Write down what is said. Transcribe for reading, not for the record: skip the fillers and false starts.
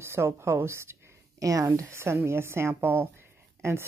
SewPost and send me a sample and